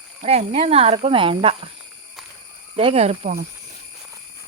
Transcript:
ഇവിടെ എന്നെ ഒന്നും ആർക്കും വേണ്ട. ഇതേ കയറിപ്പോണു.